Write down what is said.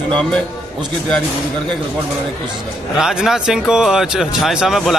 चुनाव में उसकी तैयारी पूरी करके एक रिकॉर्ड बनाने की कोशिश करेंगे। राजनाथ सिंह को झांसा में बुला।